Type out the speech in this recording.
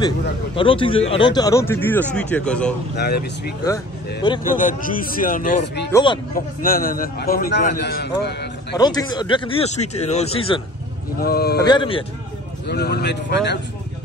I don't think these are sweet yet, guys. Nah, they'll be sweet. Yeah? Yeah. Because they're juicy and all. Your one? No. Pomegranate. I don't think. Do you reckon these are sweet in season? You know. Have you had them yet? There's only one way to find out.